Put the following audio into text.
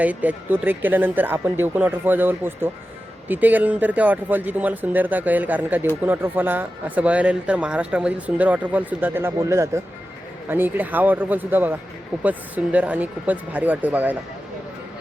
आहे. तो ट्रेक केल्यानंतर आपण देवकुंड वॉटरफॉलजवळ पोचतो. तिथे गेल्यानंतर त्या वॉटरफॉलची तुम्हाला सुंदरता कळेल, कारण का देवकुंड वॉटरफॉल हा असं बघायला गेलं तर महाराष्ट्रामधील सुंदर वॉटरफॉलसुद्धा त्याला बोललं जातं. आणि इकडे हा वॉटरफॉलसुद्धा बघा, खूपच सुंदर आणि खूपच भारी वाटतो बघायला.